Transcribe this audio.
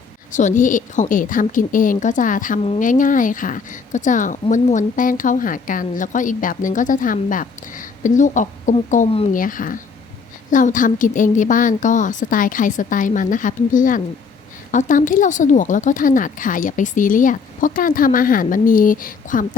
ส่วนที่ของเอ๋ทำกินเองก็จะทำง่าย ๆค่ะ ก็จะม้วนๆแป้งเข้าหากัน แล้วก็อีกแบบหนึ่งก็จะทำแบบเป็นลูกออกกลมๆอย่างเงี้ยค่ะ เราทำกินเองที่บ้านก็สไตล์ใครสไตล์มันนะคะเพื่อนๆ เอาตามที่เราสะดวกแล้วก็ถนัดค่ะอย่าไปซีเรียส เพราะการทำอาหารมันมีความ